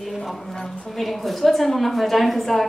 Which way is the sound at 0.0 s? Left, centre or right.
Centre.